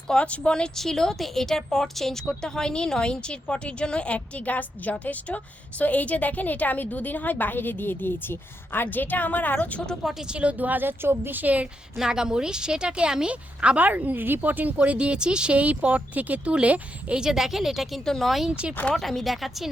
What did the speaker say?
Scotch bonnet ছিল, তো এটার পট চেঞ্জ করতে হয়নি, 9 ইঞ্চির পটের জন্য একটি গাছ যথেষ্ট। সো এই যে দেখেন, এটা আমি দুদিন হয় বাইরে দিয়ে দিয়েছি। আর যেটা আমার আরও ছোট পটে ছিল 2024-এর নাগামরিচ, সেটাকে আমি আবার রিপোর্টিং করে দিয়েছি সেই পট থেকে তুলে। এই যে দেখেন, এটা কিন্তু 9 ইঞ্চির পট, আমি দেখাচ্ছি।